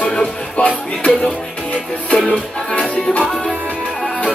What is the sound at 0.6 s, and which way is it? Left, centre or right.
Music, left.